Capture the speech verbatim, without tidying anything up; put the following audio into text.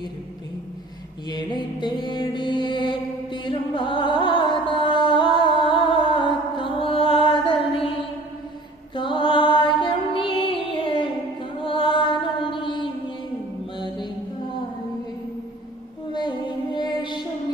இருப்பேன். என்னை தேடியே திரும்பாதா காதல் நீ, காயம் நீயே, காணல் நீயே, மறைந்தாயே வேஷம்.